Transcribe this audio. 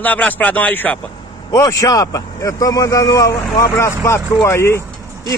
Um abraço pra Dom aí, Chapa. Ô, Chapa, eu tô mandando um abraço pra tu aí. E